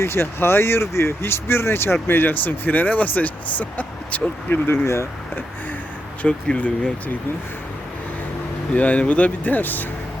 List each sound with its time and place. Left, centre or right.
0.0 s speech: left
6.2 s speech: centre
8.7 s speech: centre